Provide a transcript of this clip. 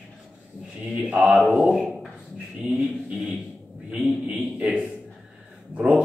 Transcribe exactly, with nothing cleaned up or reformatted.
G R O V E V E S, Grove.